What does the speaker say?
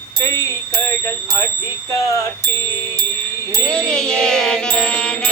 பெய்கழல் அடி காட்டி.